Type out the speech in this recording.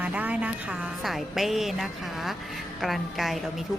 ได้นะคะ สายเป้นะคะกรรไกรเรามีทุก